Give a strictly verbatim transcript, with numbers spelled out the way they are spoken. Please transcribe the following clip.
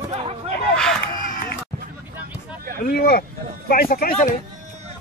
حلوة. اطلع عيسى، اطلع عيسى.